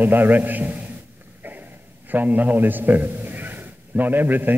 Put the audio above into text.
Direction from the Holy Spirit. Not everything.